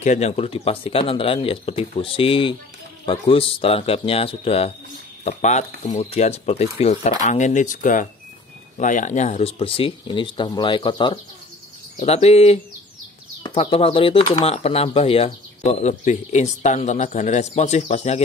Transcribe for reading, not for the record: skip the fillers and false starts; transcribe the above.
Bagian yang perlu dipastikan antara lain ya seperti busi bagus, setelan klepnya sudah tepat, kemudian seperti filter angin ini juga layaknya harus bersih, ini sudah mulai kotor. Tetapi faktor-faktor itu cuma penambah ya, untuk lebih instan tenaga responsif pastinya.